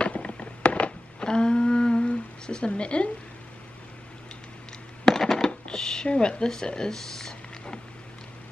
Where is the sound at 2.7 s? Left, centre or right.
Left.